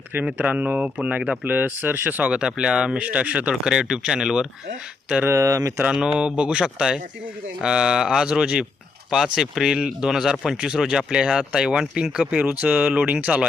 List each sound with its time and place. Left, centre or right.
0.3 s speech: right
1.5 s speech: right
2.4 s speech: centre
5.3 s speech: right
5.9 s speech: centre
12.4 s speech: right
12.7 s speech: centre